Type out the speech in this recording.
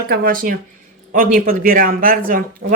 Właśnie od niej podbierałam bardzo.